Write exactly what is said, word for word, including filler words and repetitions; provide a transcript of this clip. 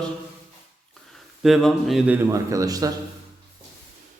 Devam edelim arkadaşlar.